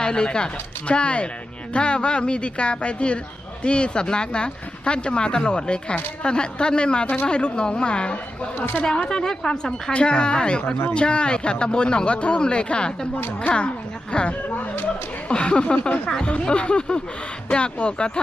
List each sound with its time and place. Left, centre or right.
0.0 s a woman's voice: left
13.1 s speech: left
14.1 s speech: left
14.4 s speech: left
15.3 s speech: left